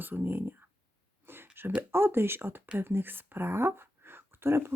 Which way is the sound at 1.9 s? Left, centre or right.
Right.